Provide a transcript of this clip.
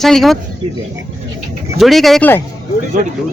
सांगली किंमत? जोडी का एकला आहे?